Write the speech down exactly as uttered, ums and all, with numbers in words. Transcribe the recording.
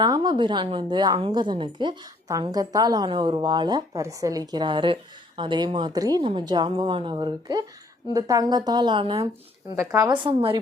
ராமபிரான் வந்து அங்கதனுக்கு தங்கத்தால் ஆன ஒரு வாளை பரிசளிக்கிறாரு. அதே மாதிரி நம்ம ஜாம்பவான் அவருக்கு இந்த தங்கத்தால் ஆன இந்த கவசம் மாதிரி.